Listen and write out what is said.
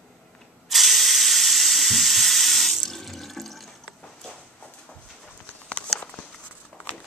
(no speech)